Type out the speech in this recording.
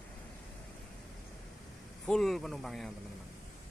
Full penumpangnya teman-teman.